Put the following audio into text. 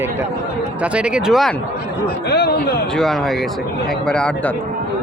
একটা। চাচা, এটা কি জোয়ান? জোয়ান হয়ে গেছে একবারে 8 দাঁত।